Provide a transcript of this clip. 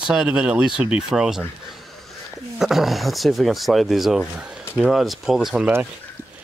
Side of it at least would be frozen. Yeah. Let's see if we can slide these over. You know how to just pull this one back?